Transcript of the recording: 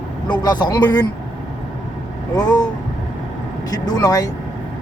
ลูกละ20,000โอ้ คิดดูหน่อย